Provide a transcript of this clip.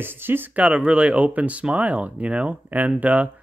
She's got a really open smile, you know, and